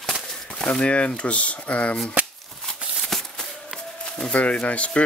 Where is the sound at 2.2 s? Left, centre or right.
Right.